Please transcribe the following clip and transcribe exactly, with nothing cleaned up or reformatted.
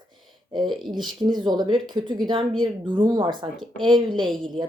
E, ilişkiniz de olabilir. Kötü giden bir durum var sanki evle ilgili ya.